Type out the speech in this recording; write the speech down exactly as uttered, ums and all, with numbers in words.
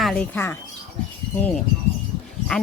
เลยค่ะ นี่